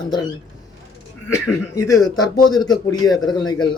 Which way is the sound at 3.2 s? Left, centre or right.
Centre.